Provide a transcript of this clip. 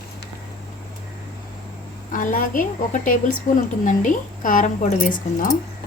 అలాగే 1 table spoon ఉంటుందండి కారం కూడా వేసుకుందాం.